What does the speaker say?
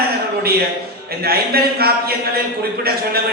அவர்களுடைய இந்த ஐம்பெரும் காப்பியங்களில் குறிப்பிட சொல்ல.